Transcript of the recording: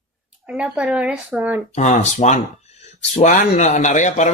அண்ணா பறவை Swan. Swan. Swan நிறைய பறவை.